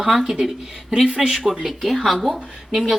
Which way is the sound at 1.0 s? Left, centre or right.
Right.